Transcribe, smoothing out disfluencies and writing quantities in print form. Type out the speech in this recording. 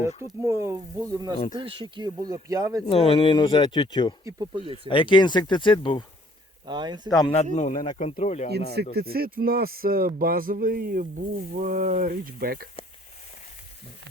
Тут були в нас От. пильщики, була п'явиця Ну, він уже тютю. і попелиця. А який інсектицид був? А Там на дну, не на контролі, а на Інсектицид в нас базовий був річбек.